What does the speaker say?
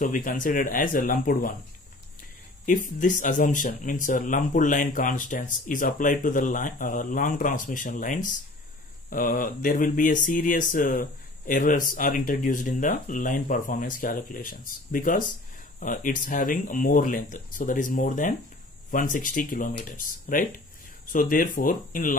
So we considered as a lumped one. If this assumption means a lumped line constants is applied to the long transmission lines, there will be a serious errors are introduced in the line performance calculations, because it's having more length, so that is more than 160 kilometers, right? So therefore in